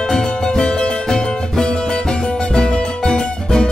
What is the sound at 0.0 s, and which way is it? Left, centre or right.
Music, centre.